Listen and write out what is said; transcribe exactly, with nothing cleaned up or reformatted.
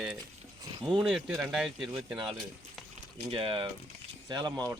மூணு எட்டு ரெண்டாயிரத்தி இருபத்தி நாலு இங்கே சேலம் மாவட்டம்.